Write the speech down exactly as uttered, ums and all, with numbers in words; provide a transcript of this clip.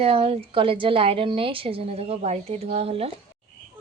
কলের জলে আয়রন নেই, সেজন্য দেখো বাড়িতেই ধোয়া হলো।